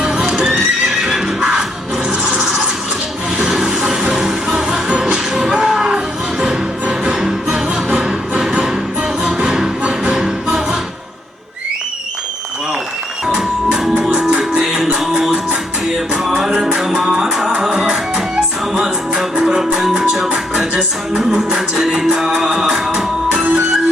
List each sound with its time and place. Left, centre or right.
0.0 s horse: centre
1.0 s neigh: centre
2.2 s a sound: centre
3.3 s music: centre
13.2 s music: centre
16.4 s music: centre
23.3 s music: right